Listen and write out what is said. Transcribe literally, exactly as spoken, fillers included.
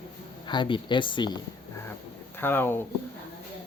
Hybrid เอส สี่ นะครับ ถ้าเรา